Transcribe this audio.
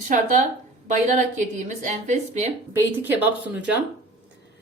Dışarıda bayılarak yediğimiz enfes bir beyti kebap sunacağım.